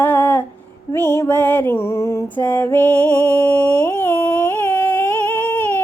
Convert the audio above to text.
వివరించవే.